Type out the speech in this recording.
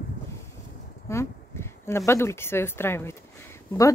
Она бадульки свои устраивает.